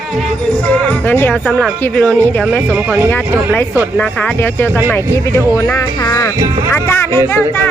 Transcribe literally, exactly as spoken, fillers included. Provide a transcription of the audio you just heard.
งั้นเดี๋ยวสำหรับคลิปวิดีโอนี้เดี๋ยวแม่สมขออนุญาตจบไลฟ์สดนะคะ เดี๋ยวเจอกันใหม่คลิปวิดีโอหน้าค่ะ อาจารย์เนี่ยจ้า